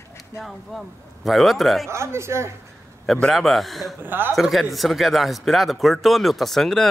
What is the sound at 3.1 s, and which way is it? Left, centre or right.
Speech, centre.